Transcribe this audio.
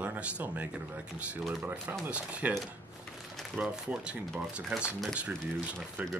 And I still may get a vacuum sealer, but I found this kit for about 14 bucks. It had some mixed reviews, and I figured